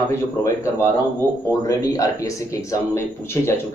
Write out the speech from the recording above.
पे जो प्रोवाइड करवा रहा हूँ वो ऑलरेडी RPSC के एग्जाम में पूछे जा चुके।